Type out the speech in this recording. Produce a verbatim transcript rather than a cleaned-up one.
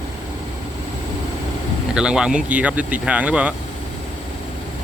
กำลังวางมุ้งกีครับจะติดหางหรือเปล่าฮะ